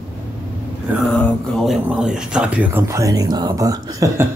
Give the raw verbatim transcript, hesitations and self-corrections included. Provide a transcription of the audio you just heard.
Oh, golly moly, stop your complaining, Abba.